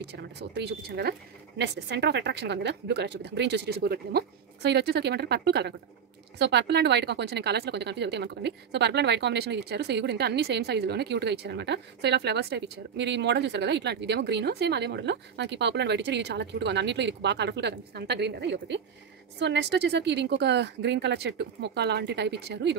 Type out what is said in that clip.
ఇచ్చారనమాట. సో 3 చూపించాను కదా. Next centre of attraction ఉంది కదా, బ్లూ కలర్ చూపిద్దాం. గ్రీన్ చూసి చూసి బోర్ కొట్టిందేమో. సో ఇది వచ్చేసరికి ఏమంటారు, పర్పుల్ కలర్ అనుకుంటా. So purple and white కొంచెం నేను కలర్స్లో కొంచెం కన్ఫ్యూజ్ అవుతాయి అనుకోండి. So purple and white combination ఇచ్చారు. సో ఇది కూడా ఇంత అన్ని సేమ్ సైజులోనే క్యూట్గా ఇచ్చారనమాట. సో ఇలా ఫ్లవర్స్ టైప్ ఇచ్చారు. మీరు ఈ మోడల్ చూసారు కదా, ఇట్లాంటి ఇదేమో గ్రీన్, సేమ్ అదే మోడల్లో మనకి purple and white ఇచ్చారు. ఇది చాలా క్యూట్గా ఉంది. అన్నిట్లో ఇది బాగా కలర్ఫుల్గా కనిపిస్తుంది, అంతా గ్రీన్ కదా ఇది ఒకటి. సో నెక్స్ట్ వచ్చేసరికి ఇది ఇంకొక గ్రీన్ కలర్ చెట్టు మొక్క లాంటి టైప్ ఇచ్చారు. ఇది.